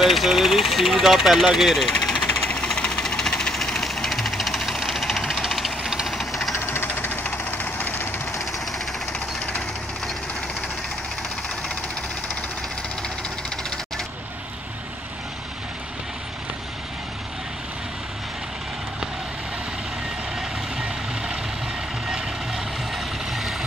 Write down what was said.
देख सकदे ओ जी, C दा पैह्ला गेयर ऐ।